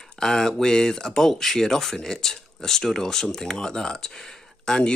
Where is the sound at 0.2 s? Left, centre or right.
Centre.